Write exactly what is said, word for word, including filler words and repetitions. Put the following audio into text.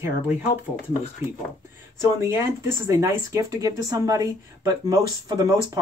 Terribly helpful to most people. So in the end, this is a nice gift to give to somebody, but most for the most part,